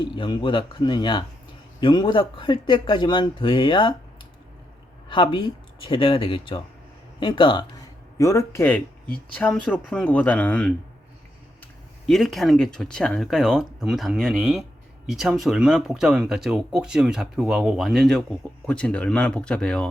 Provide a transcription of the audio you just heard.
0보다 컸느냐, 0보다 클 때까지만 더해야 합이 최대가 되겠죠. 그러니까 요렇게 이차함수로 푸는 것보다는 이렇게 하는 게 좋지 않을까요? 너무 당연히 이차함수 얼마나 복잡합니까? 저거 꼭지점을 좌표 구하고 완전 제곱 고치는데 얼마나 복잡해요.